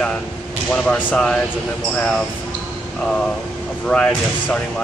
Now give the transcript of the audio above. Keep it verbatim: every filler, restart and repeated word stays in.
On one of our sides, and then we'll have uh, a variety of starting lines.